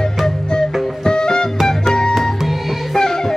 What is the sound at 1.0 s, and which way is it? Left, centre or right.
Music, left.